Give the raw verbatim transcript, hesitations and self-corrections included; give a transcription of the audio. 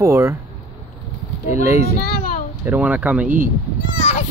Four. They lazy. They don't want to come and eat.